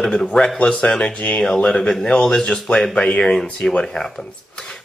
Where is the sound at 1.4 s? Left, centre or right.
Centre.